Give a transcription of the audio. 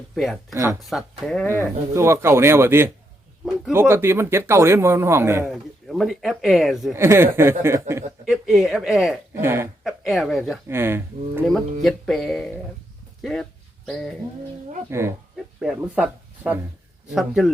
8คักสัตว์แท้ คือว่าเก่าแน่บ่ติ มันคือ ปกติมัน79เหรียญบ่มันห้องนี่ เออมัน FA สิ FA FA เออ FA ไปจ้ะ เออ อันนี้มัน78 78 เออ 78มันสัตว์สัตว์สัตว์จะ